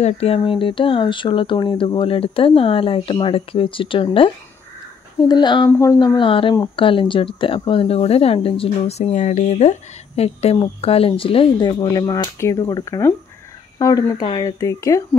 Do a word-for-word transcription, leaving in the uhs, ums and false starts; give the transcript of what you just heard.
Cut ചെയ്യാൻ വേണ്ടിയിട്ട് ആവശ്യമുള്ള തുണി ഇതുപോലെ എടുത്ത് നാലായിട്ട് മടക്കി വെച്ചിട്ടുണ്ട്. ഇതിൽ ആം ഹോൾ നമ്മൾ ആറേ മുക്കാൽ ഇഞ്ച് എടുത്ത്, അപ്പോൾ അതിന്റെ കൂടെ രണ്ടിഞ്ച് ലൂസിങ് ആഡ് ചെയ്ത് എട്ടേ മുക്കാൽ ഇഞ്ചിൽ ഇതേപോലെ മാർക്ക് ചെയ്ത് കൊടുക്കണം. അവിടുന്ന് താഴത്തേക്ക്.